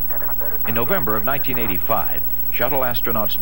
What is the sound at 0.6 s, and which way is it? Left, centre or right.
Speech, centre.